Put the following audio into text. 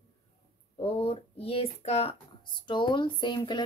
और ये इसका stole same colour.